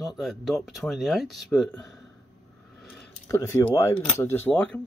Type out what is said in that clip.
Not that dot between the eights, but putting a few away because I just like them.